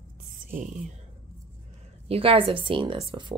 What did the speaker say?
Let's see. You guys have seen this before.